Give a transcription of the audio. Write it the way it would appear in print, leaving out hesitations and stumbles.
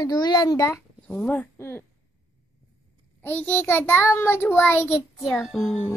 놀란다. 정말? 응. 애기가 너무 좋아하겠죠.